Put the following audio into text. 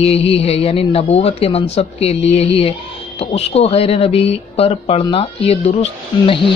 ही है, यानी नबूवत के मनसब के लिए ही है, तो उसको गैर नबी पर पढ़ना ये दुरुस्त नहीं।